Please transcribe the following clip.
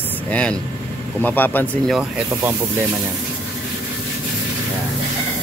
Ayan. Kung mapapansin nyo, ito po ang problema niyan. Ayan.